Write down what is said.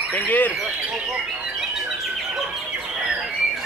Pinggir.